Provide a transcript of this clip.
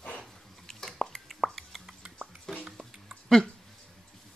Boo.